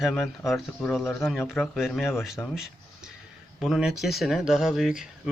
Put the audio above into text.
Hemen artık buralardan yaprak vermeye başlamış. Bunun etkisini daha büyük.